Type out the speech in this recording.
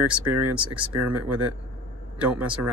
Experience, experiment with it. Don't mess around.